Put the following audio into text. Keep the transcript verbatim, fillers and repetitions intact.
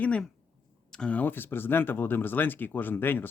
Е, Офіс президента, Володимир Зеленський кожен день.